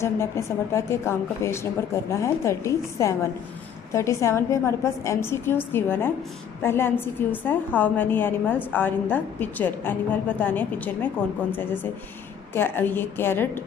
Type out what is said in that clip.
हमने अपने summer pack के काम का पेज नंबर करना है 37। 37 पे हमारे पास MCQs given है। पहला MCQs है how many animals are in the picture. Animal बताने हैं पिक्चर में कौन कौन से हैं, जैसे ये कैरेट।